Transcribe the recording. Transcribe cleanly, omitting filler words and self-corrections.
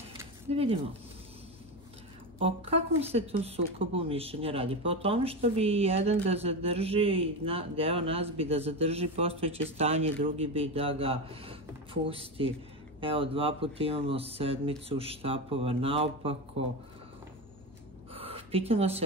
Da vidimo. O kakvom se to sukobu mišljenja radi? Pa o tome što bi jedan da zadrži, deo nas bi da zadrži postojeće stanje, drugi bi da ga pusti. Evo, dva puta imamo sedmicu štapova naopako. Pitamo se.